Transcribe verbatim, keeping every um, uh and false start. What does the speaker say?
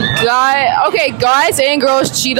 Guy, okay, guys and girls cheat.